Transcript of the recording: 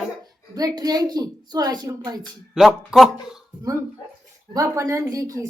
Battery आहे की 1600 रुपयाची. लक्क. मग बापाने आणली की.